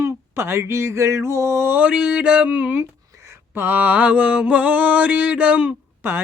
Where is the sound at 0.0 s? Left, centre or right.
Right.